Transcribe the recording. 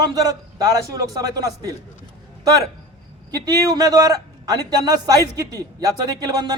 जर धाराशिव लोकसभेतून असतील तर किती उमेदवार आणि त्यांना साईज किती याचं देखील बंधन.